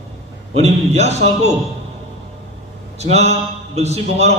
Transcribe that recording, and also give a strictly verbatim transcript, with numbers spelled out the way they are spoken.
Oni ya salko chinga bilsi bongaro.